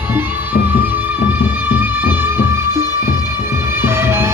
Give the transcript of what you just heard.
(no speech)